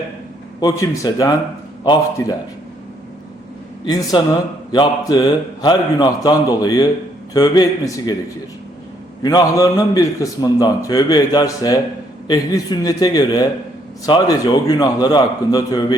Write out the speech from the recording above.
O kimseden af diler. İnsanın yaptığı her günahtan dolayı tövbe etmesi gerekir. Günahlarının bir kısmından tövbe ederse ehli sünnete göre sadece o günahları hakkında tövbe